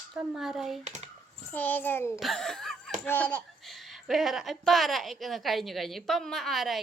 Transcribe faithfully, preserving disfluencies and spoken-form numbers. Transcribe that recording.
ഇപ്പം അമ്മ ആരായി? പേരുണ്ട് വേറെ. വേറെ. ഇപ്പം ആരാ? കഴിഞ്ഞു കഴിഞ്ഞു. ഇപ്പം അമ്മ ആരായി?